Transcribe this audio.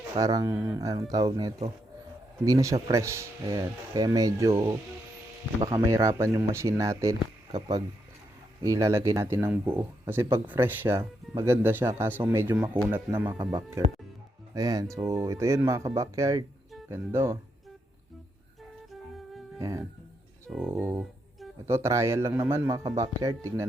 Parang anong tawag nito? Hindi na siya fresh. Ayan. Kaya medyo baka mahirapan yung machine natin kapag ilalagay natin ng buo. Kasi pag fresh siya, maganda siya. Kaso medyo makunat na mga ka-backyard. Ayan. So ito yun mga ka-backyard. Ganda oh. Ayan. So ito trial lang naman mga ka-backyard. Tignan.